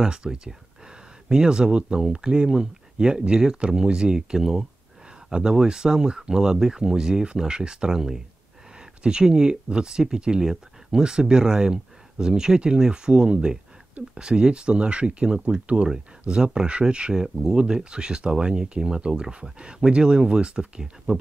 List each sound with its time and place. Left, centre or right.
0.0 s speech: centre
17.1 s speech: centre